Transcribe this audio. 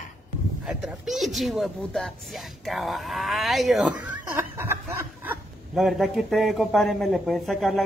Al trapiche, hijo de puta, se caballo. La verdad es que ustedes, compadre, me le pueden sacar la